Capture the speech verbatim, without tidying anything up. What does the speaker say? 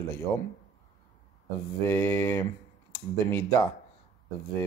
היום, ובמידה.